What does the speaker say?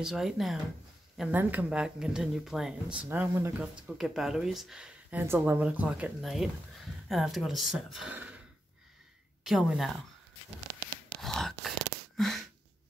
Right now, and then come back and continue playing. So now I'm gonna have to go get batteries, and it's 11 o'clock at night, and I have to go to Civ. Kill me now. Look.